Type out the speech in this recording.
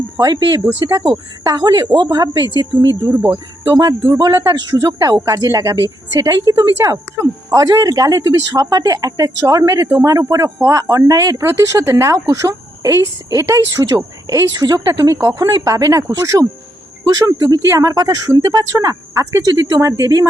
ভয় পেয়ে বসে থাকো, তাহলে ও ভাববে যে তুমি দুর্বল। তোমার দুর্বলতার সুযোগটা ও কাজে লাগাবে। সেটাই কি তুমি চাও? অজয়ের গালে তুমি সপাটে একটা চড় মেরে তোমার উপরে হওয়া অন্যায়ের প্রতিশোধ নাও কুসুম। এটাই সুযোগ, এই সুযোগটা তুমি কখনোই পাবে না কুসুম। কুসুম, তুমি কি আমার কথা শুনতে পাচ্ছ না? আজকে যদি তোমার দেবী